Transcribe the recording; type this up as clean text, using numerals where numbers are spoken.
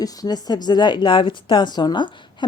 Üstüne sebzeler ilave ettikten sonra